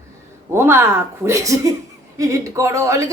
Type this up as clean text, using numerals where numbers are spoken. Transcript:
ও মা, খুলেছি, হিট করো।